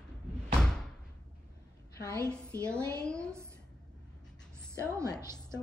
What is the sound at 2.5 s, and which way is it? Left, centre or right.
Speech, centre.